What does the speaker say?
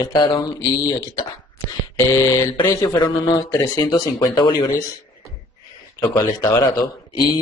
Prestaron y aquí está. El precio fueron unos 350 bolívares, lo cual está barato. Y